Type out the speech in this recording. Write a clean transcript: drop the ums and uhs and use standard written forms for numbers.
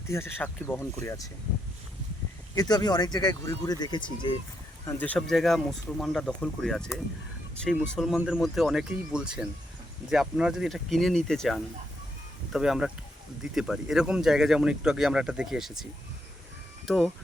ইতিহাসের সাক্ষী বহন করে আছে। কিন্তু আমি অনেক জায়গায় ঘুরে ঘুরে দেখেছি যে যেসব জায়গা মুসলমানরা দখল করে আছে, সেই মুসলমানদের মধ্যে অনেকেই বলছেন যে আপনারা যদি এটা কিনে নিতে চান তবে আমরা দিতে পারি। এরকম জায়গা যেমন একটু আগে আমরা একটা দেখে এসেছি। তো।